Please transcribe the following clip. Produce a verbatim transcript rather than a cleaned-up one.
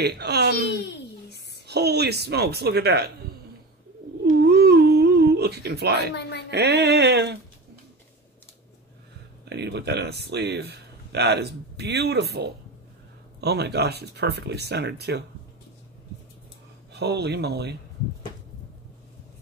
Um, Jeez. Holy smokes, look at that. Ooh, look, it can fly. Mine, mine, mine, mine. Eh. I need to put that in a sleeve. That is beautiful. Oh my gosh, it's perfectly centered too. Holy moly.